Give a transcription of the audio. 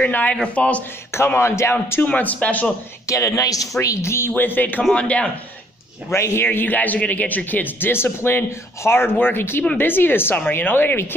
In Niagara Falls. Come on down, 2-month special. Get a nice free gi with it. Come on down. Right here, you guys are going to get your kids disciplined, hard work, and keep them busy this summer. You know, they're going to be